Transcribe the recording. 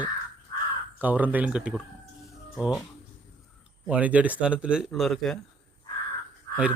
കവറെന്തെങ്കിലും കെട്ടിക്കൊടുക്കും. അപ്പോൾ വാണിജ്യാടിസ്ഥാനത്തിൽ ഉള്ളവരൊക്കെ മരുന്ന്.